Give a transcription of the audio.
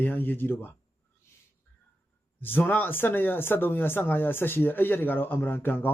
ရမ်းအရေးကြီးလို့ပါ။ဇွန်လ12ရက်13ရက်15ရက်18ရက်အဲ့ရက်တွေကတော့အမရန်ကန်ကောင်း။